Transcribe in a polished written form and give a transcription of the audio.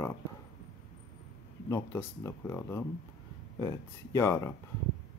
Rab. Noktasını da koyalım. Evet, Ya Rab.